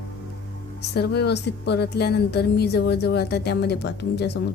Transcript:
सर्व व्यवस्थित परतल्यानंतर मी जवळजवळ आता त्यामध्ये पहा तुमच्यासमोर.